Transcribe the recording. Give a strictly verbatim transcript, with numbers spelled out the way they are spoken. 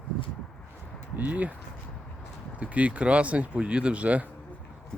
І такий красень поїде вже.